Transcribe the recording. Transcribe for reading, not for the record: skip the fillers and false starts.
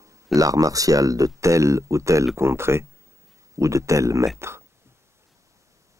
L'art martial de telle ou telle contrée, ou de tel maître.